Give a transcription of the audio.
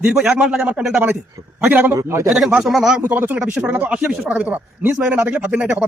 দীর্ঘ এক মাস লাগে আমার প্যান্ডেলটা বানাইতে, হয় কি না এখন তো? এই দেখেন বাস, তোমরা না মুই কবা এটা বিশ্বাস করে না তো আসিয়া বিশ্বাস করা হবে। তোমরা নিজ নয়নে না দেখলে ভাববেন না এটা।